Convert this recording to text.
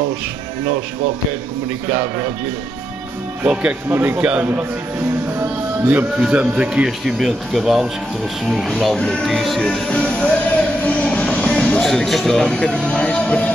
Nós qualquer comunicado, por exemplo, fizemos aqui este evento de cavalos que trouxe no Jornal de Notícias, no Centro Histórico. Um bocadinho mais para.